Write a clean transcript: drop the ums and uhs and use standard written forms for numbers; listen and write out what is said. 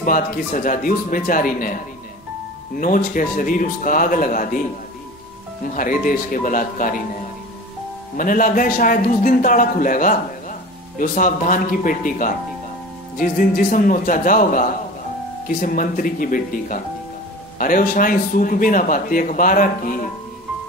बात की सजा दी उस बेचारी ने, नोच के शरीर उसका आग लगा दी म्हारे देश के बलात्कारी ने। मन्ने लागे शायद उस दिन ताला खुलेगा यो सावधान की पेटी का, जिस दिन जिस्म नोचा जाओगा किसे मंत्री की बेटी का। अरे वो शाही सूख भी ना पाती अखबारां की।